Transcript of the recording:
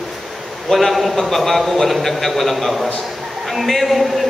Wala pong pagbabago, walang dagdag, walang bawas. Ang meron pong